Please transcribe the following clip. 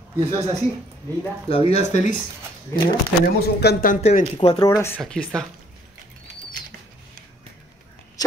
Y eso es así. La vida es feliz. Tenemos un cantante 24 horas, aquí está.